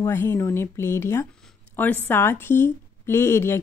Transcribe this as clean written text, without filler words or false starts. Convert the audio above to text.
हुआ है इन्होंने प्ले एरिया, और साथ ही प्ले एरिया।